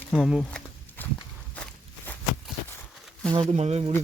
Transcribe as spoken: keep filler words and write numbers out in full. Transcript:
Mana bu. Bunlar da mana.